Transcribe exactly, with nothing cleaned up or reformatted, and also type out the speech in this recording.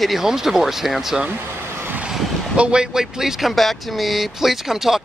Katie Holmes divorce handsome. Oh, wait, wait, please come back to me. Please come talk.